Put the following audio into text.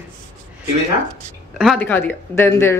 हाँ, दिखा दिया। Then there.